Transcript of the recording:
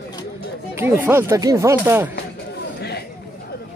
¿Quién falta? ¿Quién falta?